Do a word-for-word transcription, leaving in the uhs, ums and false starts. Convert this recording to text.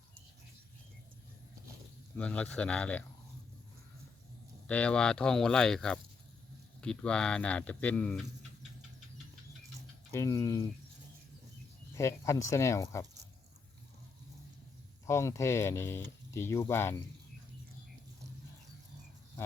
เมืองลักษณะแล้ว แต่ว่าทองอุไรครับ คิดว่าน่าจะเป็น เป็น แพะพันธุ์สแนวครับ ทองแท้นี่ที่อยู่บ้าน